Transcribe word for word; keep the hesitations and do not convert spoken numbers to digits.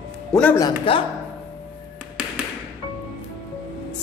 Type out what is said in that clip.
Una blanca.